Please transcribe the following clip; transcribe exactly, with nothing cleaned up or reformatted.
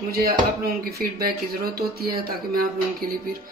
मुझे आप लोगों की फीडबैक की ज़रूरत होती है ताकि मैं आप लोगों के लिए फिर।